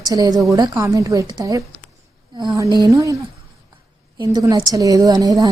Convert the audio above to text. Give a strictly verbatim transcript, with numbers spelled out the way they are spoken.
నచ్చలేదో కూడా కామెంట్ పెడతాయి. నేను ఎందుకు నచ్చలేదు అనే దాన్ని.